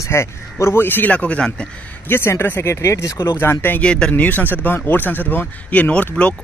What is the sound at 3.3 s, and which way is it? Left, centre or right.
Speech, left.